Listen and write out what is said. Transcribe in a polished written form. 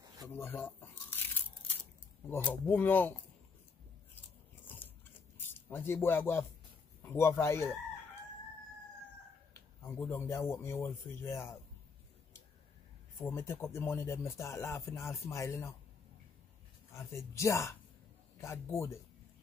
So I go so boom now. And see boy I go off a hill. And go down there and open my whole fridge where I. Before me take up the money, then me start laughing and smiling now. And say, Jah, God good.